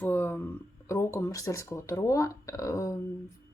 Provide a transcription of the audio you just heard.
Роком Марсельського Таро.